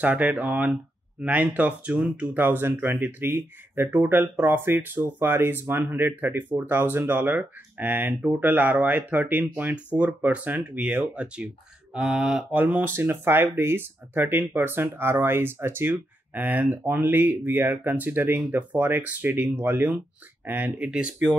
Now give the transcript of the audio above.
Started on 9th of June 2023. The total profit so far is $134,000 and total ROI 13.4% we have achieved. Almost in 5 days, 13% ROI is achieved, and only we are considering the forex trading volume, and it is pure.